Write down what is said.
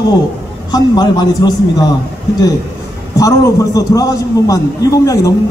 한 말을 많이 들었습니다. 현재 과로로 벌써 돌아가신 분만 7명이.